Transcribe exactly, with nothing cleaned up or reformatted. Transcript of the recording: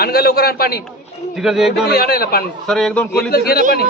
आण गं लवकर आण पाणी. तिकडे एक दोन कुठे आणायला पाणी? सर, एक दोन खोली. इथलंच घे ना पाणी.